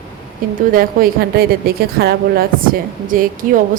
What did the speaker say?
কিন্তু দেখো এখানটা এদের দেখে খারাপও লাগছে যে কী অবস্থা।